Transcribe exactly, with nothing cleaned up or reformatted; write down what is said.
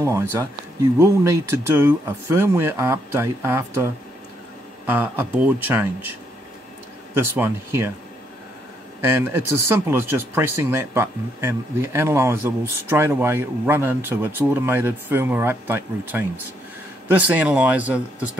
Analyzer, you will need to do a firmware update after uh, a board change. This one here. And it's as simple as just pressing that button and the analyzer will straight away run into its automated firmware update routines. This analyzer, this